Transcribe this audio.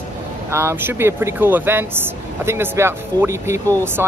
Should be a pretty cool event. I think there's about 40 people signed.